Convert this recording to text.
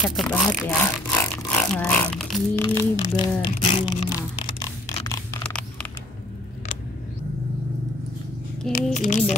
Cakep banget ya, lagi berbunga. Oke, ini.